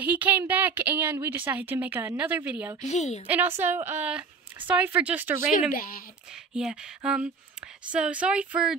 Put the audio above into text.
He came back and we decided to make another video. Yeah. And also, sorry for just a random... Bad. Yeah, so sorry for